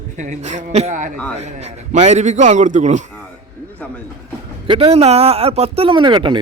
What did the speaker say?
മരുവിക്ക് വാങ്ങി കൊടുത്തുക്കണു. കെട്ടാൻ 10 കൊല്ലം മുന്നേ കെട്ടണ്ടേ.